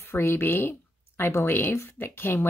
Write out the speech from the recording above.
freebie, I believe, that came